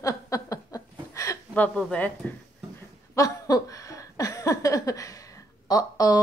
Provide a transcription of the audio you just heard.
Bubble Bear. Bubble. Uh-oh.